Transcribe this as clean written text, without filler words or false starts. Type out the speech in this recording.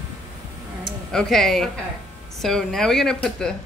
All right. Okay. Okay. So now we're going to put the